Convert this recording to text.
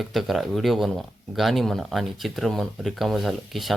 व्यक्त करा, व्हिडिओ बनवा, गाणी म्हणा आणि चित्र मन रिकामं झालं की शांत.